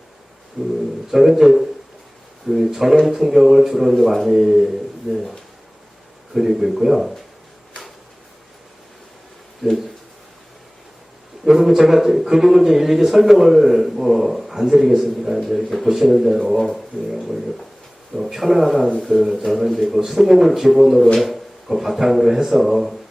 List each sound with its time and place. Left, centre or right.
0.6 s a man's voice: centre
6.3 s a man's voice: centre
11.4 s a man's voice: centre